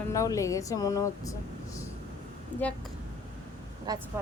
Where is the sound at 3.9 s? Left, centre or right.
Centre.